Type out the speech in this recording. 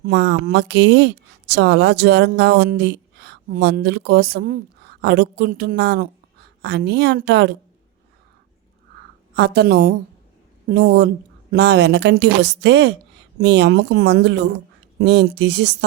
మా అమ్మకి చాలా జ్వరంగా ఉంది, మందుల కోసం అడుక్కుంటున్నాను అని అంటాడు. అతను, నువ్వు నా వెనకంటి వస్తే మీ అమ్మకు మందులు నేను తీసిస్తాను.